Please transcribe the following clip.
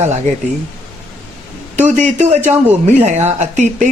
လာခဲ့သည်။ သူသည် သူ့အကြောင်းကို မိလှိုင်အား အသိပေး